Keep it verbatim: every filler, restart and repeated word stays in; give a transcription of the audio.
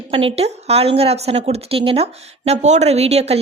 பண்ணிவிட்டு ஆளுங்கிற ஆப்ஷனை கொடுத்துட்டீங்கன்னா நான் போடுற வீடியோக்கள்.